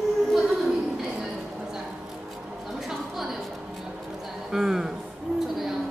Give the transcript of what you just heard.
不过他们明天应该就不会在，咱们上课那会儿应该不会在。这个样子。